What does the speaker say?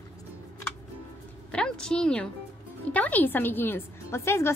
Prontinho! Então é isso, amiguinhos. Vocês gostaram?